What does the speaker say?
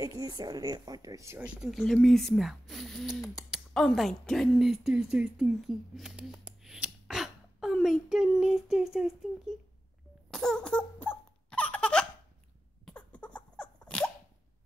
Eggies are little, oh, they're so stinky. Let me smell. Oh my goodness, they're so stinky. Oh my goodness, they're so stinky.